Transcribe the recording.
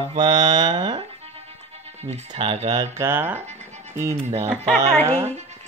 मिठा काका, इन्ना पाला।